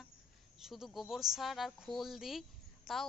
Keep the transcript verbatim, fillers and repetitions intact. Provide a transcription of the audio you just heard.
শুধু গোবর সার আর খোল দিই, তাও।